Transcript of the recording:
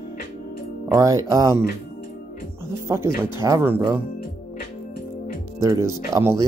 All right, where the fuck is my tavern, bro? There it is. I'm on the